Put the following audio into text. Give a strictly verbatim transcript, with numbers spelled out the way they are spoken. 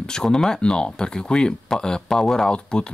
Secondo me no, perché qui eh, power output.